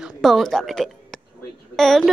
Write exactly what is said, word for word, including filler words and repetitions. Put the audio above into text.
Bones everything. And.